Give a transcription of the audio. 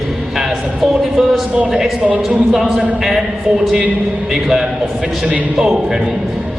As the 41st Motor Expo 2014 declared officially open.